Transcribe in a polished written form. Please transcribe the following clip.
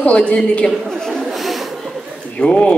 Холодильнике. Йо.